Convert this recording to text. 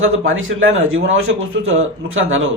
पाणी शिरल्यानं जीवनावश्यक वस्तूचं नुकसान झालं होतं.